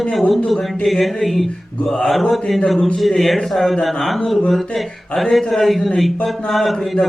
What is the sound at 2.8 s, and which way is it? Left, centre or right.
Speech, centre.